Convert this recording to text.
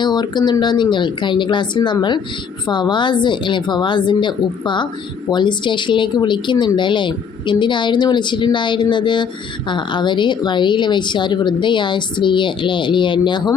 ഓർക്കുന്നുണ്ടോ നിങ്ങൾ? കഴിഞ്ഞ ക്ലാസ്സിൽ നമ്മൾ ഫവാസ് അല്ലേ, ഫവാസിന്റെ ഉപ്പ പോലീസ് സ്റ്റേഷനിലേക്ക് വിളിക്കുന്നുണ്ട് അല്ലേ? എന്തിനായിരുന്നു വിളിച്ചിട്ടുണ്ടായിരുന്നത്? അവർ വഴിയിൽ വെച്ച് ആ ഒരു വൃദ്ധയായ സ്ത്രീയെ അല്ലേ, ലിയന്നഹും.